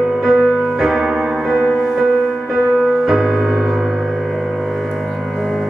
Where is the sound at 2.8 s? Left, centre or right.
Centre.